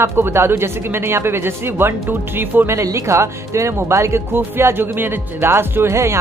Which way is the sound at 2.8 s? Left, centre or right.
Right.